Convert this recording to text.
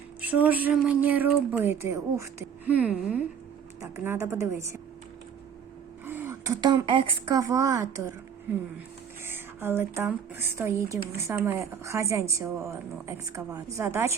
Що ж мені робити? Ух ти. Так, треба подивитися. То там екскаватор. Але там стоїть саме хазяїн цього, ну, екскаватора. Задача.